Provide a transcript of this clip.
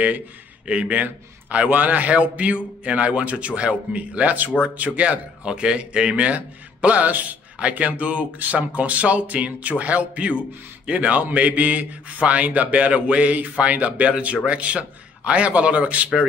Amen. I want to help you and I want you to help me. Let's work together, okay? Amen. Plus, I can do some consulting to help you, maybe find a better way, find a better direction. I have a lot of experience.